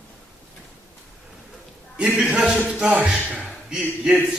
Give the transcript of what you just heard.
І наче пташка б'ється.